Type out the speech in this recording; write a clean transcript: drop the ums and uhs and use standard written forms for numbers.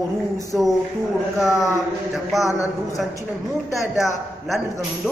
Ruso, Turka, Japanan, Rusan, Cinan, multaj da landoj de la mondo.